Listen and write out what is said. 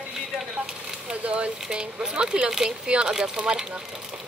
هدول pink، بس ما كلهم pink، فيهم أبيض فما رح ناخذهم.